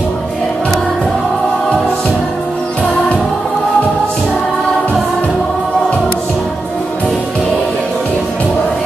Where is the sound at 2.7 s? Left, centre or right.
Left.